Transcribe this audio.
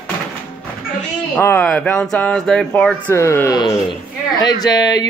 All right, Valentine's Day part 2. Hey, Jay, you.